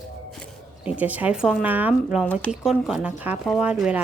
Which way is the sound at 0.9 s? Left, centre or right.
Centre.